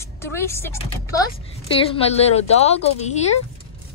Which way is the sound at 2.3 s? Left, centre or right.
Centre.